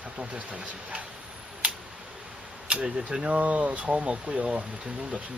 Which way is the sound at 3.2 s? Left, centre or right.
Right.